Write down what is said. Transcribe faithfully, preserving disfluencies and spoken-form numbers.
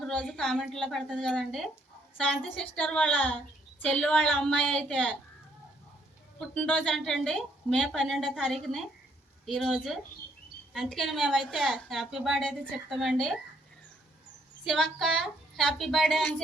రోజు కామెంట్లో పెడుతుంది కదండి. శాంతి సిస్టర్ వాళ్ళ చెల్లి వాళ్ళ అమ్మాయి అయితే పుట్టినరోజు అంటండి మే పన్నెండో తారీఖుని ఈరోజు. అందుకని మేమైతే హ్యాపీ బర్త్డే అయితే చెప్తామండి. శివక్క హ్యాపీ బర్త్డే అని.